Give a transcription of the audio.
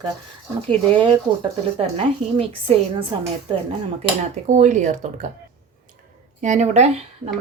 നമുക്ക് ഇതേ കൂട്ടത്തിൽ തന്നെ ഈ മിക്സ് ചെയ്യുന്ന സമയത്ത് തന്നെ നമുക്ക് ഇതിനകത്തേക്ക് ഓയിൽ ചേർത്ത് കൊടുക്കാം. ഞാനിവിടെ നമ്മുടെ